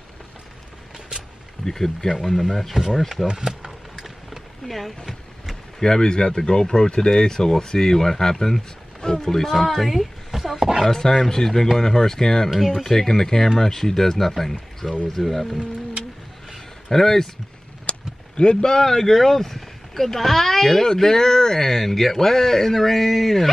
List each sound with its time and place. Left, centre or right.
1.7 s speech: centre
2.7 s speech: centre
3.0 s speech: centre
3.3 s speech: centre
4.6 s speech: centre
5.8 s speech: centre
10.9 s speech: centre
12.4 s speech: centre
14.8 s speech: left
15.2 s speech: centre
16.9 s speech: centre
17.8 s speech: left; by 23.5 s centre